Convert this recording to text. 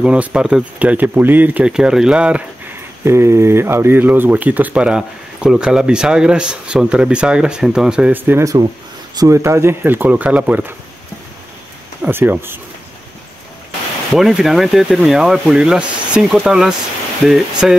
Algunas partes que hay que pulir, que hay que arreglar, abrir los huequitos para colocar las bisagras, son tres bisagras, entonces tiene su detalle el colocar la puerta. Así vamos. Bueno, y finalmente he terminado de pulir las 5 tablas de